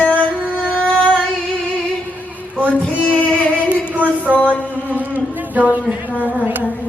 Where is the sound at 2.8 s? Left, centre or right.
Left.